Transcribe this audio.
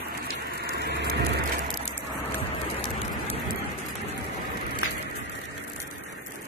(no speech)